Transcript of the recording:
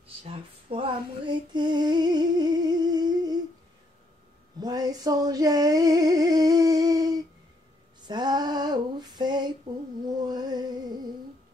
Chak fwa m rete, mwen sonje sa ou fè pou mwen.